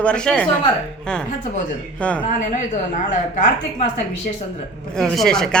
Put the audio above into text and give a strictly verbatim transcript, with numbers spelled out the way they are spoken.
ವರ್ಷ ಪ್ರತಿ ಸೋಮವಾರ ಹಾ. ಹಚ್ಚಬಹುದು ಇದು. ಹಾ. ನಾನೇನೋ ಇದು ನಾಳೆ ಕಾರ್ತಿಕ್ ಮಾಸದಾಗ ವಿಶೇಷ ಅಂದ್ರೆ ಪ್ರತಿ ವಿಶೇಷ. ಸೋಮವಾರ.